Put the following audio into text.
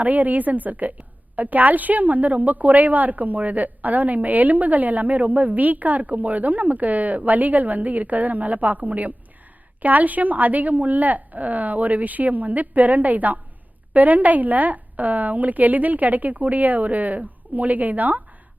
நிறைய ரீசன்ஸ் இருக்குது. கால்சியம் வந்து ரொம்ப குறைவாக இருக்கும் பொழுது, அதாவது நம்ம எலும்புகள் எல்லாமே ரொம்ப வீக்காக இருக்கும் பொழுதும் நமக்கு வலிகள் வந்து இருக்கிறத நம்மளால் பார்க்க முடியும். கால்சியம் அதிகமுள்ள ஒரு விஷயம் வந்து பிரண்டை தான். பிரண்டையில் உங்களுக்கு எளிதில் கிடைக்கக்கூடிய ஒரு மூலிகை தான்.